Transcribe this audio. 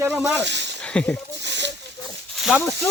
मार बाबू।